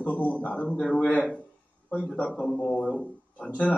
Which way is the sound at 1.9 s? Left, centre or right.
Left.